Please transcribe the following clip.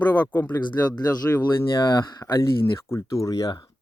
Комплекс для живлення олійних культур я.